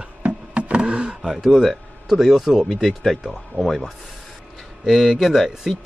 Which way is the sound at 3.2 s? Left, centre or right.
Centre.